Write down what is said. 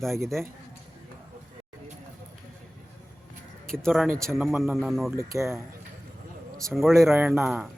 ಇದಾಗಿದೆ. ಕಿತ್ತೂರು ರಾಣಿ ಚೆನ್ನಮ್ಮನನ್ನು ನೋಡಲಿಕ್ಕೆ ಸಂಗೊಳ್ಳಿ ರಾಯಣ್ಣ.